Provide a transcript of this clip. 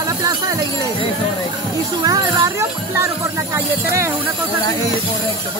La plaza de la iglesia. Es correcto. Y subes al barrio, claro, por la calle 3, una cosa así. Correcto.